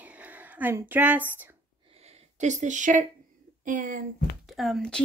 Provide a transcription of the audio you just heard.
I'm dressed, just this shirt and jeans.